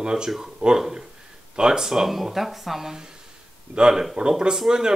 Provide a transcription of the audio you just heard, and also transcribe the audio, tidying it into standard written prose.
Виконавчих органів. Так само. Так само. Далі. Про присвоєння.